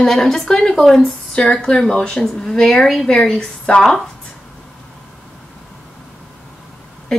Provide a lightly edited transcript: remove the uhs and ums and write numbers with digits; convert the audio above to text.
And then I'm just going to go in circular motions, very, very soft. I